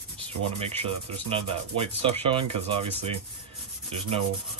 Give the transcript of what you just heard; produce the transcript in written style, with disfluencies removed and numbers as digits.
Just want to make sure that there's none of that white stuff showing, because obviously there's no